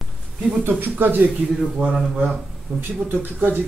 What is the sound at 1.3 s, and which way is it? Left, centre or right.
Speech, centre.